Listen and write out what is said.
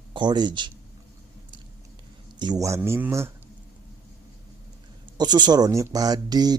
Courage, ìwà mímọ́. Ó tún sọ̀rọ̀ nípa.